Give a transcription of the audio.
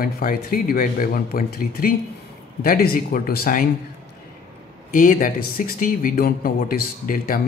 0.53 divided by 1.33, that is equal to sine A, that is 60. We don't know what is delta.